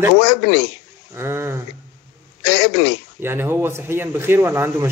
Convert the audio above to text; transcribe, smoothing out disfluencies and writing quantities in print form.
هو ابني. آه. إيه ابني. يعني هو صحيا بخير ولا عنده مشاكل؟